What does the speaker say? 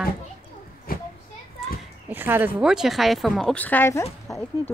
Ik ga dat woordje ga je voor me opschrijven. Ga ik niet doen.